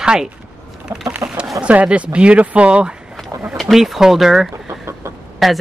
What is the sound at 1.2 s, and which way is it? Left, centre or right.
Chicken, right.